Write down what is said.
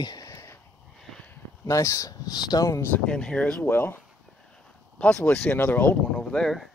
Nice stones in here as well. Possibly see another old one over there.